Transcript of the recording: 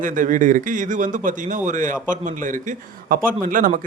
இந்த வீடு இருக்குது. இது வந்து பார்த்திங்கன்னா ஒரு அப்பார்ட்மெண்ட்டில் இருக்குது. அப்பார்ட்மெண்ட்டில் நமக்கு.